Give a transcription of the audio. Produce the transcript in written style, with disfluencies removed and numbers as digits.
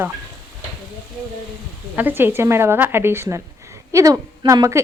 അത് ചേച്ചിയമ്മയുടെ വക അഡീഷണൽ. ഇത് നമുക്ക്.